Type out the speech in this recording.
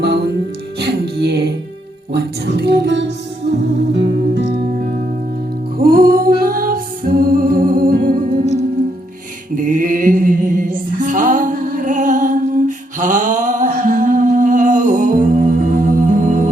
고마운 향기에 원천드리라. 고맙소 늘 사랑하오.